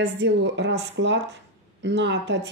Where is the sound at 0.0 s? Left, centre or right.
Right.